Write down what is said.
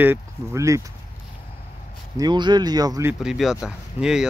Влип. Неужели я влип, ребята? Не, я